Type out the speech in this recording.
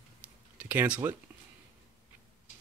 To cancel it.